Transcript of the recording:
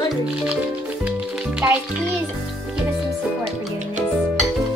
Guys, please give us some support for doing this.